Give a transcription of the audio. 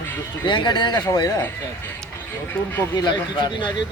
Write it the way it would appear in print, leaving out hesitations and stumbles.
প্রিয়াঙ্কা টিয়াঙ্কা সবাই না। নতুন কোকিল এখন। কিছুদিন আগে।